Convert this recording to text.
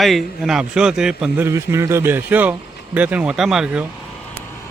આવી અને આપશો તે 15-20 મિનિટો બેસ્યો, બે ત્રણ ઓટા મારશો.